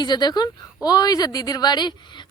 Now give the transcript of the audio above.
এই যে দেখুন, ওই যে দিদির বাড়ি।